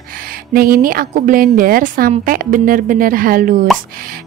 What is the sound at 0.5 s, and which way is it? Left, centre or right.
A woman's voice, right.